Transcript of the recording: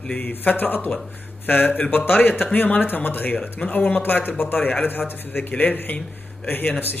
لفترة أطول. فالبطاريه التقنية مالتها ما تغيرت من أول ما طلعت البطارية على الهاتف الذكي للحين، هي نفس.